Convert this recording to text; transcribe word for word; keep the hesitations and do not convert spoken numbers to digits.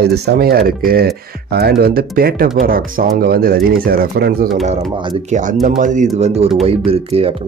இது செமையாக இருக்குது. அண்ட் வந்து பேட்ட பராக் சாங்கை வந்து ரஜினி சார் ரெஃபரன்ஸும் சொன்னாராமா, அதுக்கே அந்த மாதிரி இது வந்து ஒரு வைப் இருக்குது அப்படின்னு.